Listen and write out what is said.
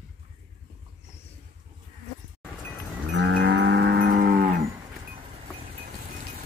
(no speech)